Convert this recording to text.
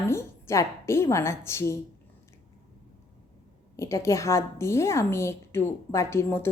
আমি চারটেই বানাচ্ছি। এটাকে হাত দিয়ে আমি একটু বাটির মতো।